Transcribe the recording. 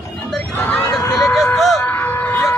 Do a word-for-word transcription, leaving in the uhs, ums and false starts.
అందరికీ ధన్యవాదాలు తెలియజేస్తూ. ఈ యొక్క